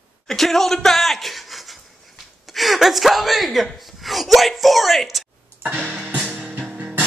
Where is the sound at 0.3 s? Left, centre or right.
Centre.